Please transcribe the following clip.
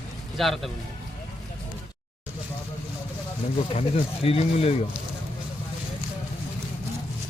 జాగ్రత్తగా ఉండండి. నాకు కనీసం సీలింగ్ లేదు.